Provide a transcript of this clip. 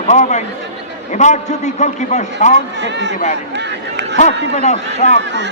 Moment. এবার যদি goalkeeper Shaon save দিতে পারেন, সাকিবের আশরাফুল।